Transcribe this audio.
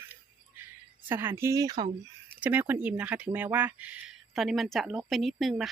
สถานที่ของเจ้าแม่กวนอิมนะคะ ถึงแม้ว่า ตอนนี้มันจะรกไปนิดนึงนะคะ